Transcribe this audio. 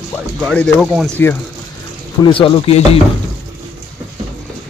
भाई गाड़ी देखो कौन सी है, पुलिस वालों की है जीप।